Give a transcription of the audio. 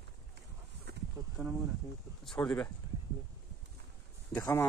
छोड़ दे। देखा।